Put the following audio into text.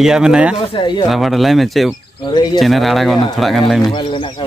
ᱤᱭᱟᱹ ᱢᱮᱱᱟᱭᱟ᱾ ᱨᱟᱵᱟᱰ, ᱞᱟᱹᱭ ᱢᱮ, ᱪᱮᱫ ᱪᱮᱱᱮᱞ ᱨᱮ ᱟᱲᱟᱜᱚᱜ ᱚᱱᱟ ᱛᱷᱚᱲᱟ ᱜᱟᱱ ᱞᱟᱹᱭ ᱢᱮ᱾